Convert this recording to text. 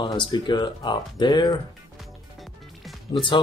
On a speaker up there. On the top.